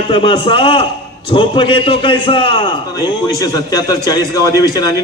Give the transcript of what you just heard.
मासा झोप घेतो कैसा. 1977 चाळीसगाव अधिवेशन आणि.